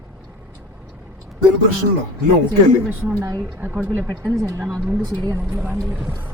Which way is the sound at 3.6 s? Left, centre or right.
Right.